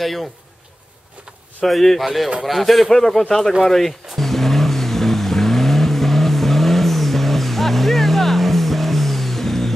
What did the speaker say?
Isso aí. Valeu, um abraço. Um telefone para contato agora aí. Afirma!